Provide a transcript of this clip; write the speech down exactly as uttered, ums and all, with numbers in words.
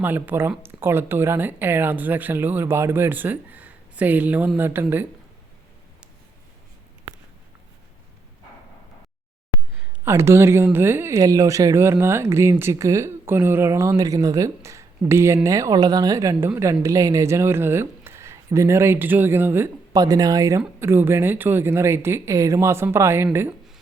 മലപ്പുറം കൊളത്തൂരാണ്. ഏഴാമത്തെ സെക്ഷനിൽ ഒരുപാട് ബേഡ്സ് സെയിലിന് വന്നിട്ടുണ്ട്. അടുത്ത് വന്നിരിക്കുന്നത് യെല്ലോ ഷെയ്ഡ് വരുന്ന ഗ്രീൻ ചിക്ക് കൊനൂറുകളാണ് വന്നിരിക്കുന്നത്. D N A ഉള്ളതാണ് രണ്ടും, രണ്ട് ലൈനേജാണ് വരുന്നത്. ഇതിന് റേറ്റ് ചോദിക്കുന്നത് പതിനായിരം രൂപയാണ് ചോദിക്കുന്ന റേറ്റ്. ഏഴ് മാസം പ്രായമുണ്ട്.